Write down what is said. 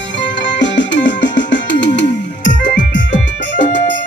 (no speech)